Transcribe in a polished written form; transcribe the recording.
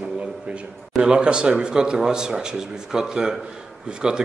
A lot of pressure. Like I say, we've got the right structures. We've got the